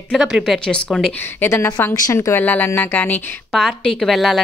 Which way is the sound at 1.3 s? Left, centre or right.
Left.